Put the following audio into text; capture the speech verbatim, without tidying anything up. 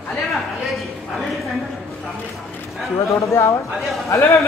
शिवा थोड़ा दे आवाज।